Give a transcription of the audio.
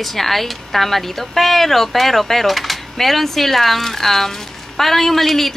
Niya ay tama dito. Pero, meron silang, parang yung maliliit.